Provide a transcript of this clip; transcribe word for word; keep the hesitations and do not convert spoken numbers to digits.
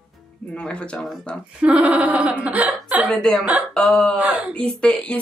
Nu mai făceam asta. Um, să vedem. Uh, este, este.